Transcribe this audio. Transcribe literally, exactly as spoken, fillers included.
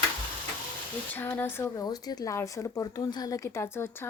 हे छान असं व्यवस्थित लालसर परतून झालं की त्याचं छान.